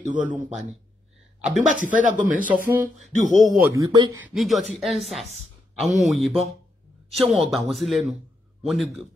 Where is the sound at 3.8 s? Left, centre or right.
Centre.